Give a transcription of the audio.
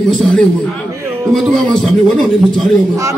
Wọ́n sáré wọn. Gbogbo tó bá wọn sàmì wọn náà níbi sáré ọmọ.